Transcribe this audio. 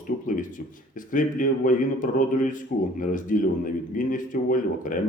Поступливістю і скріплює воєдину природу людську, нерозділювану відмінністю волі в окремих.